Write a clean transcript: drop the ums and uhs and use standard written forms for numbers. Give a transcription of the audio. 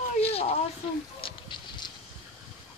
Oh, you're awesome.